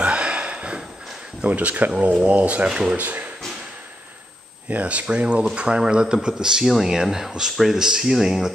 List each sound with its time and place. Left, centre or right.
0.0 s a sound: right
1.4 s speech: right
2.7 s speech: centre
3.0 s speech: right
4.6 s speech: right; by 8.5 s centre